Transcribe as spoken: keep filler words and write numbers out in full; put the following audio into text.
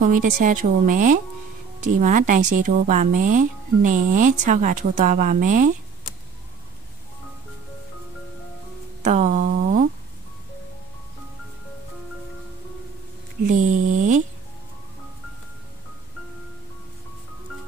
ထိုးပြီးတစ်ချက်ထိုးမယ်။ဒီမှာတိုင်ရှည်ထိုးပါမယ်။နှစ် ခြောက်ခါထိုးသွားပါမယ်။သုံး လေး။